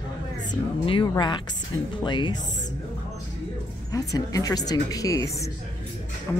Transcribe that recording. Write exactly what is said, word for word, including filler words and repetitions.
Some new racks in place. That's an interesting piece. I'm